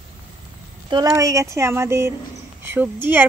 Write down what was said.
তোলা হয়ে গেছে আমাদের সবজি। আর